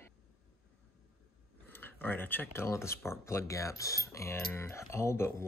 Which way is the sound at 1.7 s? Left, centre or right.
Left.